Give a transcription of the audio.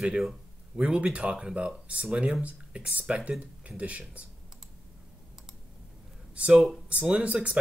Video, we will be talking about Selenium's expected conditions. So Selenium's expected